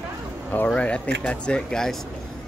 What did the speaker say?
All right, I think that's it, guys.